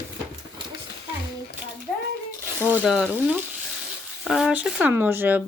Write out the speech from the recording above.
Останній подарок. Подарунок. А що там може?